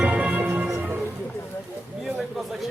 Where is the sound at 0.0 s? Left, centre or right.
Right.